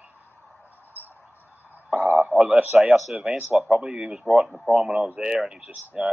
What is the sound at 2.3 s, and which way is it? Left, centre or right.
Speech, centre.